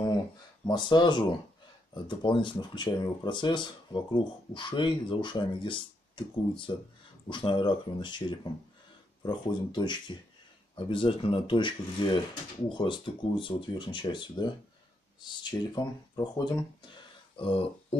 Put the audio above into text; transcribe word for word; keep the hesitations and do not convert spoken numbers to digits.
Массажу дополнительно включаем его в процесс вокруг ушей, за ушами, где стыкуется ушная раковина с черепом, проходим точки. Обязательно точка, где ухо стыкуется вот верхней частью, да, с черепом проходим.